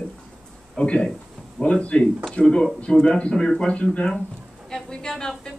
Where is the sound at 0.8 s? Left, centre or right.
Centre.